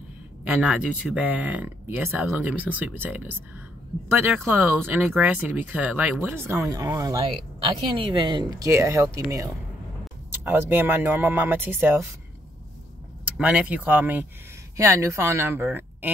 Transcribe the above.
and not do too bad. Yes, I was gonna get me some sweet potatoes. But they're closed and their grass need to be cut. Like, what is going on? Like, I can't even get a healthy meal. I was being my normal Mama T self. My nephew called me. He got a new phone number.